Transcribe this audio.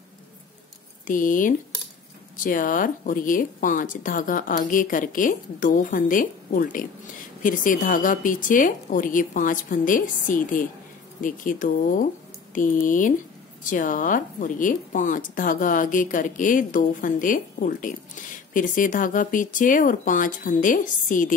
3, 4 और ये 5। धागा आगे करके 2 फंदे उल्टे, फिर से धागा पीछे और ये 5 फंदे सीधे। देखिए 2, 3, 4 और ये 5। धागा आगे करके 2 फंदे उल्टे, फिर से धागा पीछे और 5 फंदे सीधे।